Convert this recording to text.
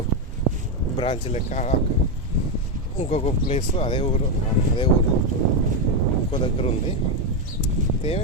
Branch లెక్క ఇంకొక place అదే ఊరు ఇంకో దగ్గర ఉంది.